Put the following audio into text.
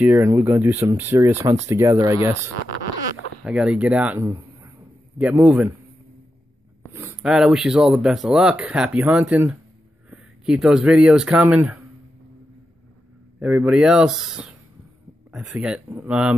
Year, and we're going to do some serious hunts together, I guess. I got to get out and get moving. All right, I wish you all the best of luck. Happy hunting. Keep those videos coming. Everybody else, I forget.